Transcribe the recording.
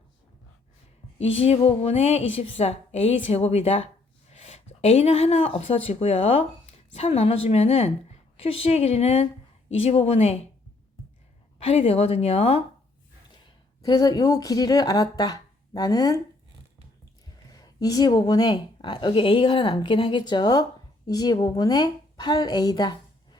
25분의 24 a 제곱이다. A는 하나 없어지고요. 3 나눠주면은 QC의 길이는 25분의 8이 되거든요. 그래서 요 길이를 알았다. 나는 25분의, 여기 A가 하나 남긴 하겠죠. 25분의 8A다.